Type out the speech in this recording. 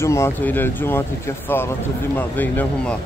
Cum'atu ilel cum'ati keffaretun lima beynehuma.